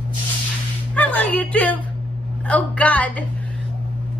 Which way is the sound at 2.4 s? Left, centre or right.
Centre.